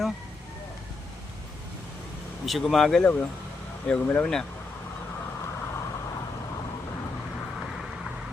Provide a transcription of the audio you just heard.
No? Hindi siya gumagalaw, no? Ayun, gumalaw na.